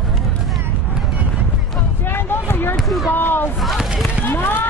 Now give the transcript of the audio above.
Sharon, those are your two balls.